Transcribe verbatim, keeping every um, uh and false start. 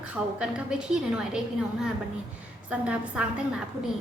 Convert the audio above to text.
เข้ากันกับเวทีหน่อยๆได้พี่น้องนะคะบัดนี้สำหรับช่างแต่งหน้าผู้นี้